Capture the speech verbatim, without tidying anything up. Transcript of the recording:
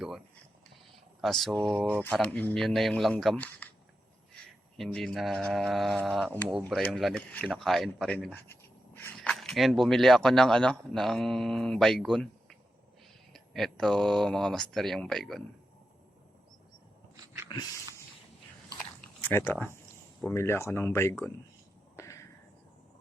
Doon. Kaso parang immune na yung langgam. Hindi na umuobra yung lanit, kinakain pa rin nila. Ngayon bumili ako ng ano, ng Baygon. Ito mga master yung Baygon. Ito, bumili ako ng Baygon.